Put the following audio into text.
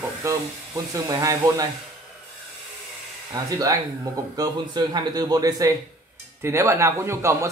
Động cơ phun sương 12V này. Xin lỗi anh, một cụm cơ phun sương 24V DC. Thì nếu bạn nào có nhu cầu mua.